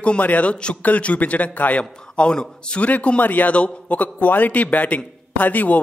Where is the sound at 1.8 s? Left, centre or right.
Left.